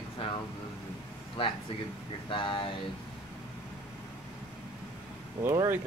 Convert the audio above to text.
Sounds as it slaps against your thighs. Lori.